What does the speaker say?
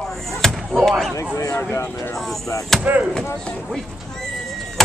1. I think they are down there. I'm just back. 2.